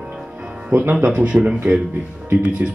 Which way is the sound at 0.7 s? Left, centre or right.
Right.